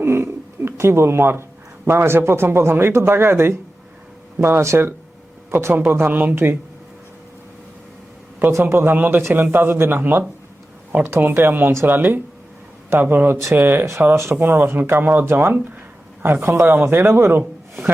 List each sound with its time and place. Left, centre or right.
0.0 s a sound: right
1.9 s a man's voice: right
6.1 s speech: right
8.6 s a man's voice: right